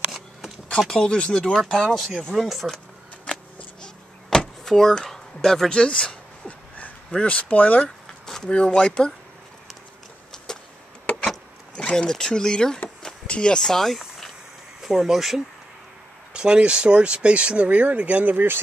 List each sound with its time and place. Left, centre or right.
0.9 s speech: centre
3.3 s power windows: centre
7.1 s speech: left
8.3 s speech: centre
10.3 s a sound: centre
11.7 s speech: centre
13.0 s walk: centre
14.8 s speech: centre
16.3 s speech: centre; by 18.6 s right